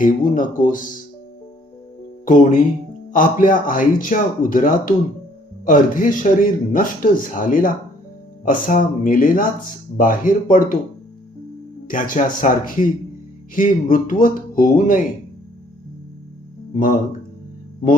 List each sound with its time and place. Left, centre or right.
0.0 s a man's voice: left
2.2 s a man's voice: left
11.9 s a man's voice: left
16.7 s a man's voice: left